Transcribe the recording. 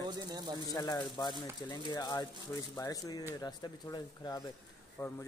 इंशाल्लाह बाद में चलेंगे। आज थोड़ी सी बारिश हुई है, रास्ता भी थोड़ा ख़राब है और मुझे।